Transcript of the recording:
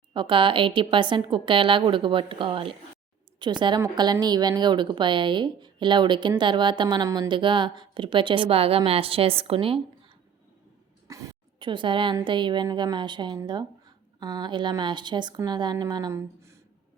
ఒక 80% కుక్ అయ్యేలాగా ఉడకబెట్టుకోవాలి. చూసారా, ముక్కలన్నీ ఈవెన్గా ఉడికిపోయాయి. ఇలా ఉడికిన తర్వాత మనం ముందుగా ప్రిపేర్ చేసి బాగా మ్యాష్ చేసుకుని, చూసారా ఎంత ఈవెన్గా మ్యాష్ అయిందో. ఇలా మ్యాష్ చేసుకున్న దాన్ని మనం.